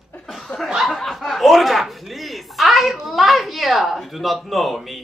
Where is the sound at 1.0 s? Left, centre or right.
Centre.